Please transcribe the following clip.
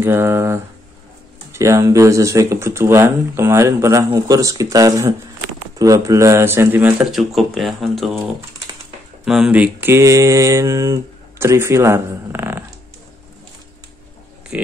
Tinggal diambil sesuai kebutuhan. Kemarin pernah ngukur sekitar 12 cm cukup ya untuk membuat trifilar. Nah, oke,